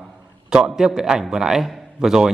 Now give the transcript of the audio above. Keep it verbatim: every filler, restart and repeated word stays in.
Chọn tiếp cái ảnh vừa nãy vừa rồi.